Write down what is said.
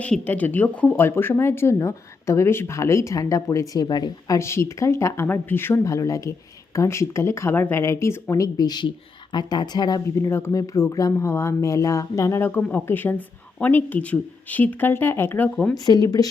শীতটা যদিও খুব অল্প সময়ের জন্য, তবে বেশ ভালোই ঠান্ডা পড়েছে এবারে। আর শীতকালটা আমার ভীষণ ভালো লাগে, কারণ শীতকালে খাবার ভ্যারাইটিস অনেক বেশি। আর তাছাড়া বিভিন্ন রকমের প্রোগ্রাম হওয়া, মেলা, নানা রকম অকেশনস, অনেক কিছু। শীতকালটা একরকম সেলিব্রেশন।